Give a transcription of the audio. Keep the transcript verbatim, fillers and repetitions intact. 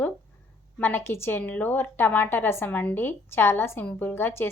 మన కిచెన్లో టమాటా రసం అండి, చాలా సింపుల్గా చే.